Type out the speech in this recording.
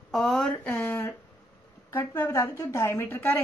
और कट मैं बता देती हूँ 2.5 मीटर का।